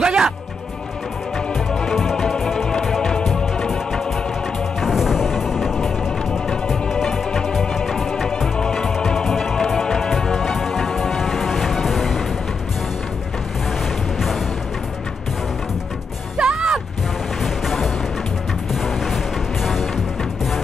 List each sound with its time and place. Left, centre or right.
0.0 s music: centre
1.7 s music: centre
4.7 s music: centre
6.7 s music: centre
16.3 s music: centre
17.4 s music: centre
19.6 s music: centre